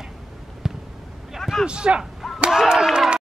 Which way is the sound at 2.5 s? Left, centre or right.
Centre.